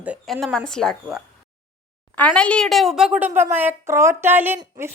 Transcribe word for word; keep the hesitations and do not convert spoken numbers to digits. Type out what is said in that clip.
എന്ന് മനസ്സിലാക്കുക. അണലിയുടെ ഉപകുടുംബമായ ക്രോറ്റാലിൻ.